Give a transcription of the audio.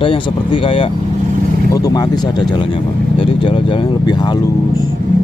Ada yang seperti kayak otomatis ada jalannya, Pak. Jadi jalan-jalannya lebih halus.